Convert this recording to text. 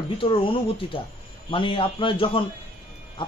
ভিতরের অনুভূতিটা, মানে আপনার যখন।